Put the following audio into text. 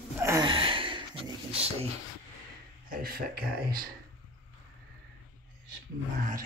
And you can see how thick that is. It's mad.